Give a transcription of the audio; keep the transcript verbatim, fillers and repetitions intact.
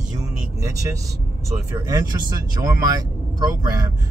Unique niches. So if you're interested, join my program.